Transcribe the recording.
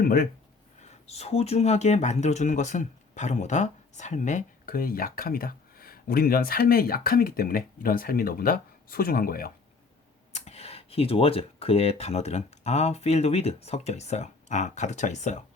소중하게 만들어주는 것은 바로 뭐다? 삶의 그의 약함이다. 우리는 이런 삶의 약함이기 때문에 이런 삶이 너무나 소중한 거예요. His words, 그의 단어들은 are filled with, 섞여 있어요. 아, 가득 차 있어요.